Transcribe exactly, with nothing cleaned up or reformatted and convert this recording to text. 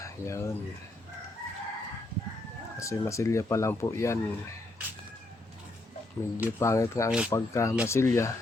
Yan. Kasi masilya pa lang po yan. Medyo pangit nga ang pagkamasilya.